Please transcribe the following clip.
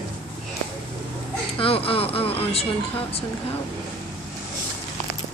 เอาเอาเอาเอาชนเข้าชนเข้า